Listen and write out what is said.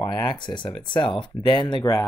y-axis of itself, then the graph